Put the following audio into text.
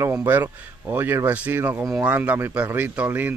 Bomberos. Oye, el vecino, cómo anda mi perrito lindo.